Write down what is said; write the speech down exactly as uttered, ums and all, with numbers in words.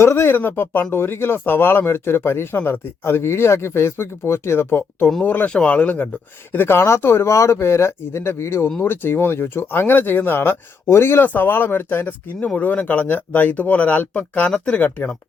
വെറുതെ ഇരുന്നപ്പോൾ പണ്ട് ഒരു കിലോ സവാള മേടിച്ചൊരു പരീക്ഷണം നടത്തി. അത് വീഡിയോ ആക്കി ഫേസ്ബുക്കിൽ പോസ്റ്റ് ചെയ്തപ്പോൾ തൊണ്ണൂറ് ലക്ഷം ആളുകളും കണ്ടു. ഇത് കാണാത്ത ഒരുപാട് പേര് ഇതിന്റെ വീഡിയോ ഒന്നുകൂടി ചെയ്യുമോ എന്ന് ചോദിച്ചു. അങ്ങനെ ചെയ്യുന്നതാണ്. ഒരു കിലോ സവാള മേടിച്ച് അതിന്റെ സ്കിന്ന് മുഴുവനും കളഞ്ഞ് ദാ ഇതുപോലെ ഒരല്പം കനത്തിൽ കട്ട് ചെയ്യണം.